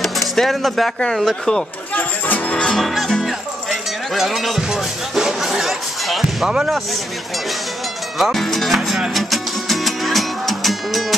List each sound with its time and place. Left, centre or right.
0.0 s music: centre
2.0 s music: left
2.5 s music: centre
2.8 s speech: centre
4.1 s music: centre
6.4 s speech: centre
8.2 s music: centre